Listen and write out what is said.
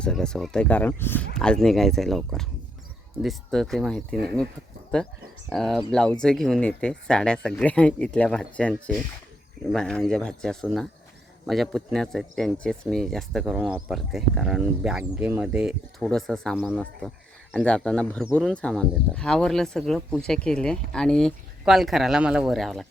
कसं होतं आहे, कारण आज निघायचं आहे लवकर. दिसतं ते माहिती नाही. मी फक्त ब्लाऊजं घेऊन येते. साड्या सगळ्या इथल्या भाच्यांचे, म्हणजे भाच्या सुना माझ्या पुतण्याच आहेत, त्यांचेच मी जास्त करून वापरते, कारण बॅगेमध्ये थोडंसं सामान असतं आणि जाताना भरभरून सामान देतात. आवरलं सगळं, पूजा केले आणि कॉल करायला मला वर यावं लागतं.